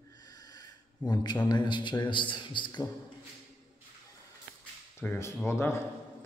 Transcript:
Łączone jeszcze jest wszystko. Tu jest woda.